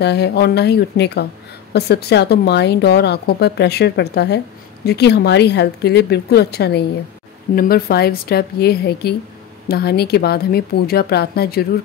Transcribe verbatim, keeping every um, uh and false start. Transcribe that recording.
है और ना ही उठने का। और सबसे ज़्यादा तो माइंड और आंखों पर प्रेशर पड़ता है, जो कि हमारी हेल्थ के लिए बिल्कुल अच्छा नहीं है। Number five step ये है कि नहाने के बाद हमें पूजा प्रार्थना जरूर।